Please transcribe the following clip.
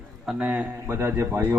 અને બધા જે ભાઈઓ.